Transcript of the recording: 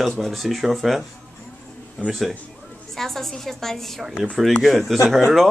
By the seashore fast? Let me see. Sell seashells by the shore. You're pretty good. Does it hurt at all?